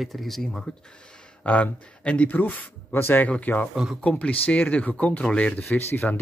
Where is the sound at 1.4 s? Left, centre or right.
Centre.